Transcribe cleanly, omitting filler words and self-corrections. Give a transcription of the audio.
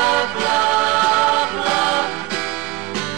Love, love, love.